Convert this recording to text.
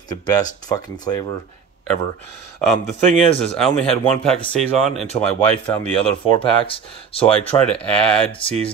The best fucking flavor ever. The thing is I only had one pack of Sazon until my wife found the other 4 packs. So I try to add seasoning.